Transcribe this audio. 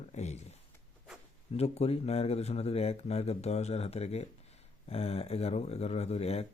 এই যে যোগ করি, 9 আর 2 0 হাতে করে 1, 9 আর 10 আর হাতে রেখে 11, 11 হাতে করে 1।